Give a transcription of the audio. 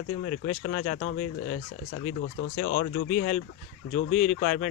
मैं रिक्वेस्ट करना चाहता हूँ अभी सभी दोस्तों से, और जो भी हेल्प, जो भी रिक्वायरमेंट।